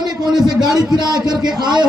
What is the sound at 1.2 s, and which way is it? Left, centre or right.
Speech, right.